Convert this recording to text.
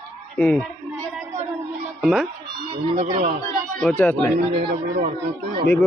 అమ్మా వచ్చేస్తున్నాయి మీకు.